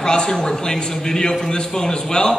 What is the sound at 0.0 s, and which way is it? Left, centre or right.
A man's voice, left.